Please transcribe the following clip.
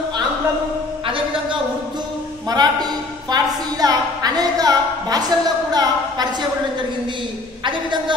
ఆంగ్లము, అదేవిధంగా ఉర్దూ, మరాఠీ, ఫార్సీ ఇలా అనేక భాషల్లో కూడా పరిచయం ఉండడం జరిగింది. అదేవిధంగా.